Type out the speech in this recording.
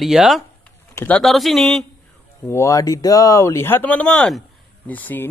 Dia kita taruh sini. Wadidaw, lihat teman-teman. Di sini.